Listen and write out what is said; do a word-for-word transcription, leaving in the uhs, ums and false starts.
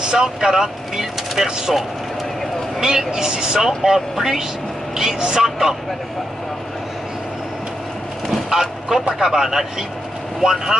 cent quarante mille personnes. mille six cents ont plus que cent ans. At Copacabana live one hundred.